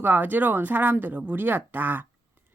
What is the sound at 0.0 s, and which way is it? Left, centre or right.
Speech, right.